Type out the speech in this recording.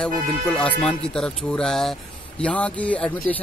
वो बिल्कुल आसमान की तरफ छू रहा है। यहाँ की एडमिटेशन।